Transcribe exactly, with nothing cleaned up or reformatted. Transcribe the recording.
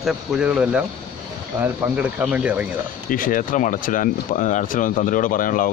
പൂജകളുമെല്ലാം അതിൽ പങ്കെടുക്കാൻ വേണ്ടി ഇറങ്ങിയതാണ്. ഈ ക്ഷേത്രം അടച്ചിടാൻ അടച്ചിടാൻ തന്ത്രിയോട് പറയാനുള്ള.